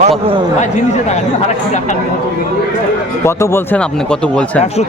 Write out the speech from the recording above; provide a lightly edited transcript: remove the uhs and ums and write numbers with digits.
কত বলছেন আপনি? কত বলছেন?